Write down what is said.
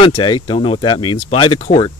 Don't know what that means, by the court.